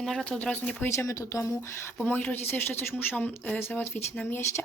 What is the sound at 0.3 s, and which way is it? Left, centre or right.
Speech, centre.